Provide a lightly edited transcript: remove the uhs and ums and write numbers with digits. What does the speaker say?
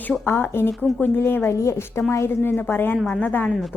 ആ എനിക്കും കുഞ്ഞിലേ വലിയ ഇഷ്ടമായിരുന്നു എന്ന് പറയാൻ വന്നതാണെന്ന്.